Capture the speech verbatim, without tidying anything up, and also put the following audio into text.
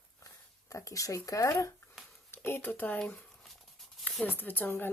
Taki shaker. I tutaj jest wyciągany.